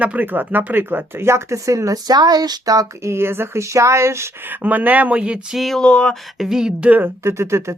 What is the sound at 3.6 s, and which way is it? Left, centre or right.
Speech, right.